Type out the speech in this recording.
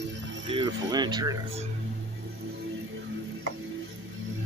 Beautiful entrance.